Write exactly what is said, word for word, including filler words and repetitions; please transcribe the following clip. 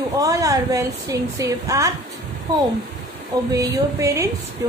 You all are well, staying safe at home. Obey your parents.